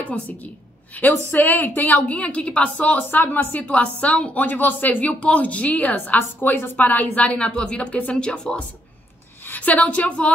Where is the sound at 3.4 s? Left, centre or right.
Left.